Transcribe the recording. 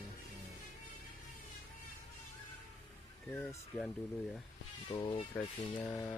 Oke, sekian dulu ya untuk reviewnya.